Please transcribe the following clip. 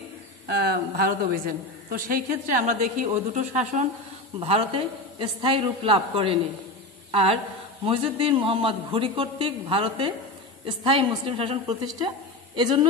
ভারত অভিযান। তো সেই ক্ষেত্রে আমরা দেখি ওই দুটো শাসন ভারতে স্থায়ী রূপ লাভ করেনি। আর মহিজুদ্দিন মোহাম্মদ ঘুরি কর্তৃক ভারতে স্থায়ী মুসলিম শাসন প্রতিষ্ঠা, এজন্য।